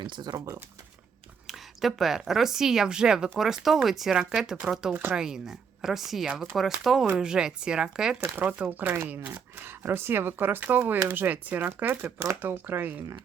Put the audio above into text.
Він це зробив. Тепер Росія вже використовує ці ракети проти України. Росія використовує вже ці ракети проти України. Росія використовує вже ці ракети проти України.